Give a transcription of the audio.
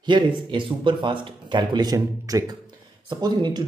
Here is a super fast calculation trick. Suppose you need to